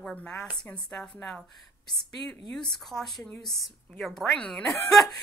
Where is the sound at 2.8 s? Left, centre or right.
Centre.